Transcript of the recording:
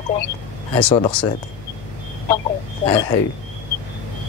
Hay, soo dhaqso. Hay xabiibi.